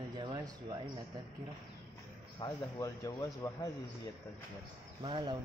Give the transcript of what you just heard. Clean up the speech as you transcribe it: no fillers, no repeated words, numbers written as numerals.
الجواز وأين التذكرة؟ هذا هو الجواز وهذه هي التذكرة. ما لون؟